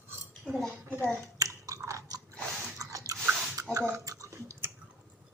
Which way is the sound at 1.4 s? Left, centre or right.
Right.